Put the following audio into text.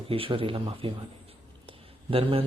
ईश्वरीला माफी मागायची. दरम्यान.